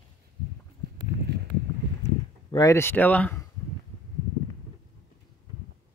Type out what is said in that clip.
Right, Estella?